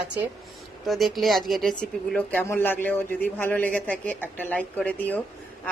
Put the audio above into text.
আছে। তো দেখলে আজকের রেসিপিগুলো কেমন লাগলেও যদি ভালো লেগে থাকে একটা লাইক করে দিও।